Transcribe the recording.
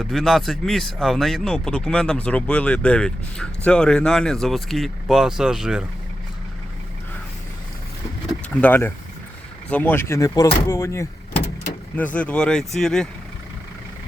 12 місць, а ну, по документам зробили 9. Це оригінальний заводський пасажир. Далі. Замочки не порозбивані, низи дверей цілі.